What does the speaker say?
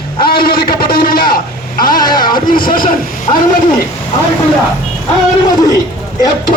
അനുവദിക്കപ്പെട്ടതിനുള്ള administration അനുമതി ആയിട്ടില്ല. ആ അനുമതി എത്ര?